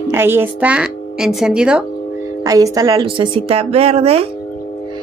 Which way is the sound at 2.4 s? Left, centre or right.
Centre.